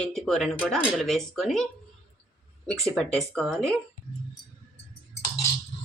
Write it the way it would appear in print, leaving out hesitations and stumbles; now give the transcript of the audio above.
మెంతి కూరను కూడా అందులో వేసుకొని మిక్సీ పట్టేసుకోవాలి.